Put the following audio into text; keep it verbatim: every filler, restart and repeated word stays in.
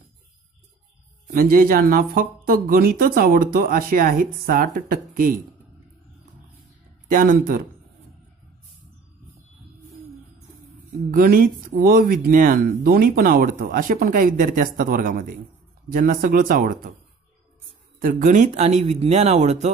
म्हणजे ज्यांना फक्त गणितच आवडतं असे आहेत साठ टक्के. त्यानंतर गणित व विज्ञान दोन्ही पण आवडतं असे पण काही विद्यार्थी असतात वर्गामध्ये ज्यांना सगळंच आवडतं. तर गणित आणि विज्ञान आवडतं.